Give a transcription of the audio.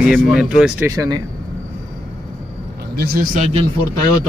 ये metro station है। This is again for Toyota.